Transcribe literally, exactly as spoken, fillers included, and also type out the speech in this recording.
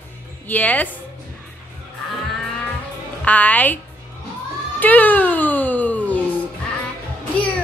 Yes, I do. I do.